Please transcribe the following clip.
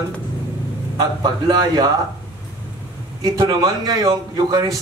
At paglaya, ito naman ngayong Eucharistia.